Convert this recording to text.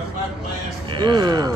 Ooh.